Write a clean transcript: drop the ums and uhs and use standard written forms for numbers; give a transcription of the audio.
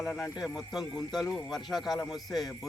అంటే మొత్తం గుంతలు, వర్షాకాలం వస్తే.